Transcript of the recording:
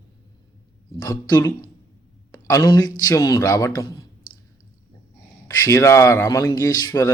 భక్తులు అనునిత్యం రావటం క్షీరారామలింగేశ్వర